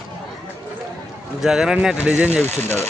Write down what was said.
జగన్ అన్న ఇట్లా డిజైన్ చేయించింటాడు.